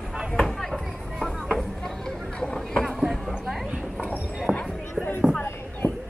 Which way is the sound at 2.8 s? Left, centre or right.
Centre.